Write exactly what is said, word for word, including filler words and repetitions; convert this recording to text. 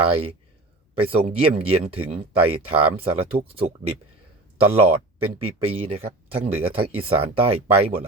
ไปทรงเยี่ยมเยียนถึงไต่ถามสารทุกข์สุขดิบ ตลอดเป็นปีๆนะครับ ทั้งเหนือทั้งอีสานใต้ไปหมด